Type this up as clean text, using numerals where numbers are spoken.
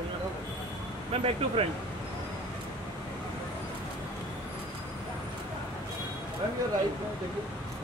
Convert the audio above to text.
Ma'am back to front. Ma'am ये right में देखिए।